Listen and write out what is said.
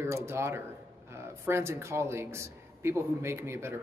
Daughter, friends and colleagues, people who make me a better